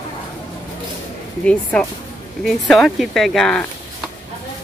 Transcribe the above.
Vim só aqui pegar.